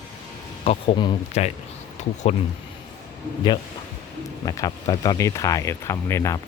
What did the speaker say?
ก็คงจะทุกคน เยอะ นะครับ แต่ตอนนี้ถ่ายทำในนาม